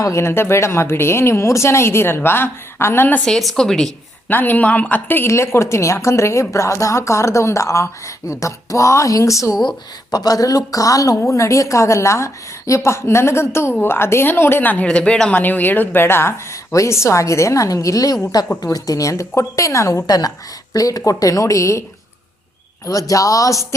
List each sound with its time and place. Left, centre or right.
0.0 s speech: left
3.2 s speech: centre
4.3 s speech: left
5.3 s a woman's voice: left
10.1 s a woman's voice: left
14.8 s a woman's voice: centre; by 20.1 s left
20.1 s speech: left
22.9 s a woman's voice: left